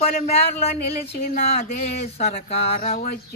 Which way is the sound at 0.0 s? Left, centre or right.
Centre.